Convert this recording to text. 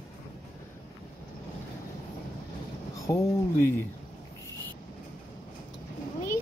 Holy.